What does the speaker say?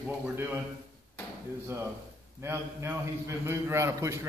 What we're doing is now he's been moved around and pushed around.